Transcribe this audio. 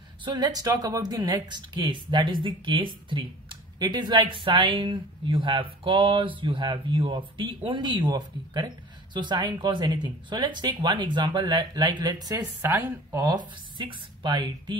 So let's talk about the next case, that is the case 3. It is like sine, you have cos, you have u of t, only u of t, correct? So sine, cos, anything. So let's take one example, like let's say sine of 6 pi t.